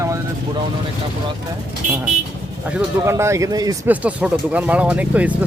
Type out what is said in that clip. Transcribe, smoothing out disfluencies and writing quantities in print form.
আমাদের গোডাউনে অনেক কাপড় আছে। হ্যাঁ, আসলে দোকানটা এখানে স্পেসটা ছোটো, দোকান ভাড়া অনেক, তো স্পেস।